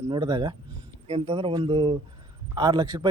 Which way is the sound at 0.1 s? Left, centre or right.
Centre.